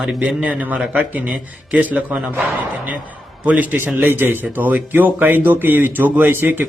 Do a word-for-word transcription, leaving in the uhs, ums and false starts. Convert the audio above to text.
મારી બેનને અને મારા કાકીને કેસ લખવાના બહાને તેને પોલીસ સ્ટેશન લઈ જાય છે. તો હવે કયો કાયદો કે એવી જોગવાઈ છે કે?